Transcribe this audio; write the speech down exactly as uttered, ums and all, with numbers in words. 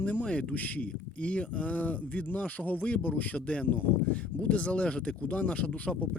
Немає душі. І е, від нашого вибору щоденного буде залежати, куди наша душа.